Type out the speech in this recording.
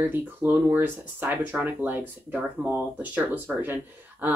The Clone Wars Cybertronic Legs Darth Maul, the shirtless version.